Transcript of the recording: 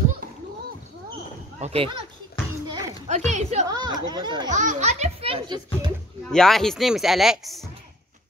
Okay. Okay, so our other friend just came. Yeah, his name is Alex.